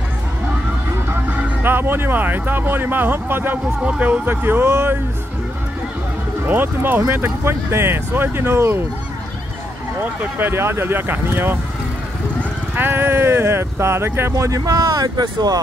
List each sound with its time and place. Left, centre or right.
1.6 s speech: right
3.8 s speech: right
6.4 s speech: right
7.4 s speech: right
9.9 s speech: right
12.7 s speech: right
14.3 s speech: right